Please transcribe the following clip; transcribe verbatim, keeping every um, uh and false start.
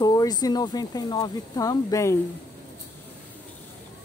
quatorze e noventa e nove também.